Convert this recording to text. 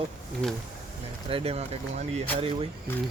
ફ્રાઈડેમાં કંઈક વાનગી સારી હોય.